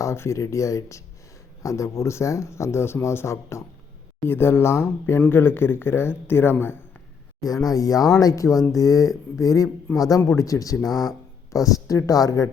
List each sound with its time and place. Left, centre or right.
0.0 s speech: left
7.4 s speech: left
9.9 s speech: left
10.2 s speech: left